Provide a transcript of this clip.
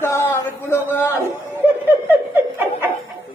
Ka pulong kan.